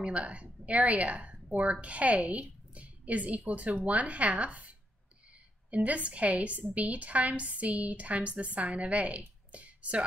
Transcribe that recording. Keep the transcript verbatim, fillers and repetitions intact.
Area, or K, is equal to one half, in this case, B times C times the sine of A. So